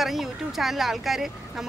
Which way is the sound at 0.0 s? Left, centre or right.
Centre.